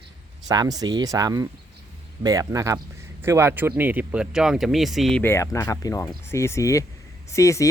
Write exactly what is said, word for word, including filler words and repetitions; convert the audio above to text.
สามสีสาม แบบนะครับ คือว่าชุดนี้ที่เปิดจ้องจะมีสี่แบบนะครับ พี่น้องสี่สีสี่สี.